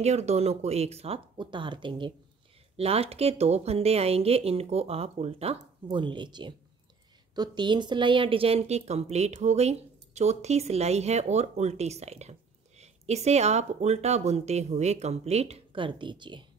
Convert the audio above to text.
और दोनों को एक साथ उतार देंगे। लास्ट के दो फंदे आएंगे, इनको आप उल्टा बुन लीजिए। तो 3 सिलाइयाँ डिजाइन की कंप्लीट हो गई। चौथी सिलाई है और उल्टी साइड है, इसे आप उल्टा बुनते हुए कंप्लीट कर दीजिए।